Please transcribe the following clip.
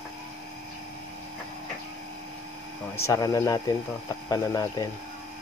O, isara na natin to, takpan na natin.